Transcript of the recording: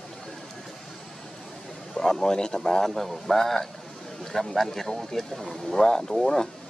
អត់មួយនេះតបានបើបាក់ក្រំបានគេរូទៀតបាក់រូណា។